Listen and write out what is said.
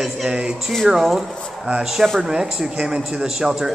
Is a 2-year-old shepherd mix who came into the shelter.